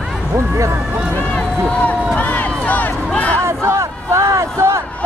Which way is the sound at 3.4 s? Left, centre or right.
Right.